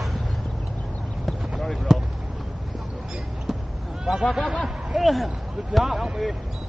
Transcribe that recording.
Sorry, bro. Qua qua qua qua. Good job.